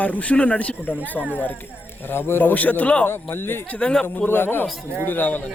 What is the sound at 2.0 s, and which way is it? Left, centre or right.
Speech, left.